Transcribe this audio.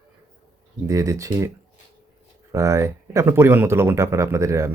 দিয়ে দিচ্ছি প্রায়, এটা আপনার পরিমাণ মতো লবণটা আপনারা আপনাদের।